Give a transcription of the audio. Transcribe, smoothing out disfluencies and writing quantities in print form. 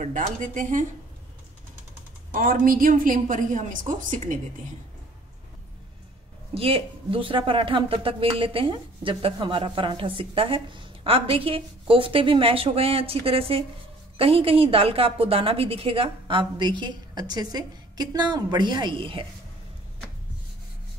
डाल देते हैं और मीडियम फ्लेम पर ही हम इसको सिकने देते हैं। ये दूसरा पराठा हम तब तक बेल लेते हैं जब तक हमारा पराठा सिकता है। आप देखिए कोफ्ते भी मैश हो गए हैं अच्छी तरह से, कहीं कहीं दाल का आपको दाना भी दिखेगा। आप देखिए अच्छे से कितना बढ़िया ये है।